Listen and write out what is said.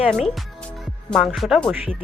আমি মাংসটা বসিয়ে দিই।